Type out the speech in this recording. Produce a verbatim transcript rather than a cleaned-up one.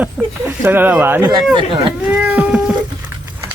Siya na naman.